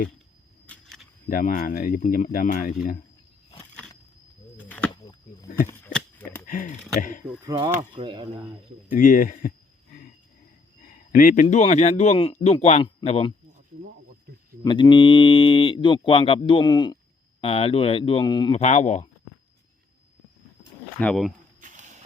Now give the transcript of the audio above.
ดราม่านะอย่าเพิ่งจะดราม่าเลยทีนะ จุทรอเกรนะ เย่ อันนี้เป็นด้วงอะพี่นะด้วงกวางนะผม มันจะมีด้วงกวางกับด้วง ด้วงอะไรด้วงมะพร้าวบ่ นะครับผม